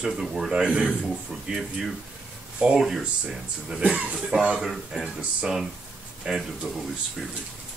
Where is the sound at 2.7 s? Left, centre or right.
Centre.